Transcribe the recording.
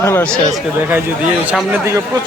আসছে আজকে দেখাই যদি, সামনের দিকে।